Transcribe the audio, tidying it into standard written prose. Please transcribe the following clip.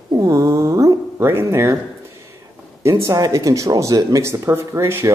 Right in there. Inside, it controls it, makes the perfect ratio.